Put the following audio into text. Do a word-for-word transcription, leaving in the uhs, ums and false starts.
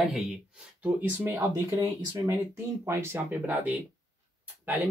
है ये। तो इसमें आप देख रहे हैं, इसमें मैंने तीन पॉइंट्स यहाँ पे बना दिए। पहले।